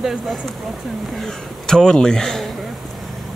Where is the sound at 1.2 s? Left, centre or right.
Centre.